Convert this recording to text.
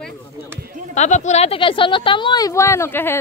Papá, apúrate que el sol no está muy bueno, que se